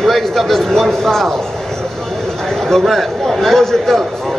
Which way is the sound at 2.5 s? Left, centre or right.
Centre.